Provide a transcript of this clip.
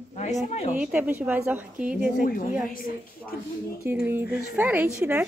E aqui temos mais orquídeas aqui, ó. Que lindo. Diferente, né?